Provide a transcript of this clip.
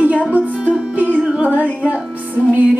Я бы отступила, я б смирилась.